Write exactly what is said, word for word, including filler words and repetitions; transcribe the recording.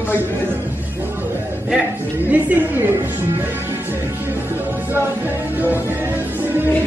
Yeah, this is you.